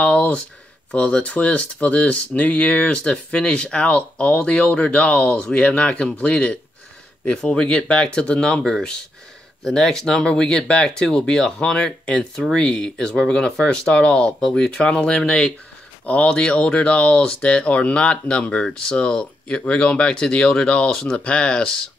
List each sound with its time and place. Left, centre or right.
0.0 s a sound: left
0.9 s speech: left
9.6 s speech: centre